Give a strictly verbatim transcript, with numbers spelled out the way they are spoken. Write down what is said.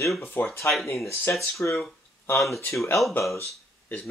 Do before tightening the set screw on the two elbows is